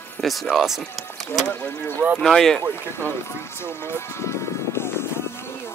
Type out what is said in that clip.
This is awesome. When you're Not yet. Quit kicking my feet so much.